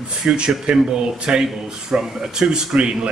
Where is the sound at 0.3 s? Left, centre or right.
Right.